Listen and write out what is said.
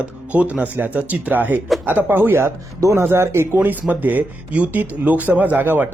होत नसल्याचं चित्र आहे. आता पाहूयात 2019 मध्ये युतीत लोकसभा जागा वाटप.